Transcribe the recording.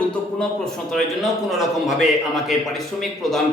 গুরুত্বপূর্ণ প্রশ্নোত্তরের জন্য কোনো রকমভাবে আমাকে পারিশ্রমিক প্রদান।